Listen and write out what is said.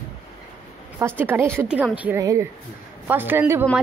First கடையை சுற்றி காமிச்சிக்கிறேன். இரு, ஃபஸ்ட்லேருந்து இப்போ.